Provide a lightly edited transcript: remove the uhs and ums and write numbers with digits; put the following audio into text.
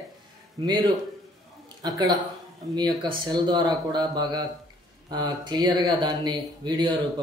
మీరు అక్కడ మీ యొక్క సెల్ ద్వారా కూడా బాగా క్లియర్గా దాన్ని వీడియో రూపంలో.